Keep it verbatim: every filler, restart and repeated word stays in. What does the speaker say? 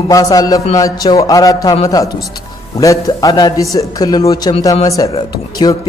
ባሳለፍናቸው አራት ዓመታት ውስጥ ሁለት አዳዲስ ክልሎችም ተመሰረቱ። ኢትዮጵያ።